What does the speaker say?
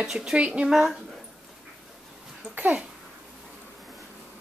Got your treat in your mouth? Okay.